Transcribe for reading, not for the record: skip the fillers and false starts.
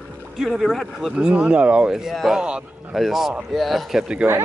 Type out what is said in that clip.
Dude, have you ever had flippers on? Not always, but I just I've kept it going.